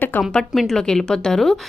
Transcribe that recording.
కంపార్ట్మెంట్లోకి వెళ్ళిపోతారు.